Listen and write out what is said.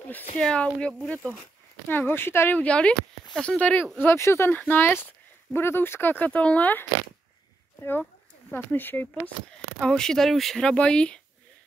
Prostě a bude to. Nějak hoši tady udělali. Já jsem tady zlepšil ten nájezd. Bude to už skákatelné. Jo, krásný shapes. A hoši tady už hrabají.